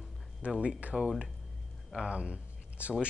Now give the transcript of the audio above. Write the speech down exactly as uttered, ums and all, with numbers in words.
The LeetCode um, solution.